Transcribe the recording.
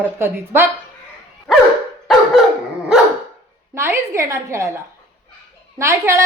परत कधीच. बघ, नाहीच घेणार खेळायला, नाही खेळायला.